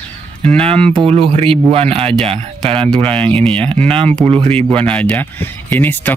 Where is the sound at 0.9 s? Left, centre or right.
Centre.